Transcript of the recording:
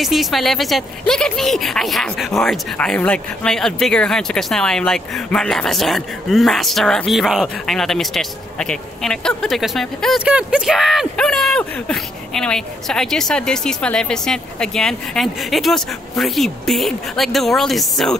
Disney's Maleficent. Look at me! I have horns! I am like my bigger horns because now I am like Maleficent, Master of Evil! I'm not a mistress. Okay. Anyway, oh, there goes my... Oh, it's gone! It's gone! Oh no! Anyway, so I just saw Disney's Maleficent again, and it was pretty big. Like, the world is so